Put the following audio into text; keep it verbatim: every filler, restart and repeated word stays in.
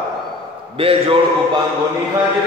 બે જોડ ઉપાંગોની હાજરી.